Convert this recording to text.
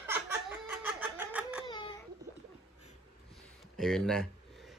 Ayun na.